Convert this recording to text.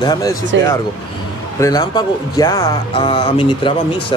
Déjame decirte algo. Relámpago ya administraba misa.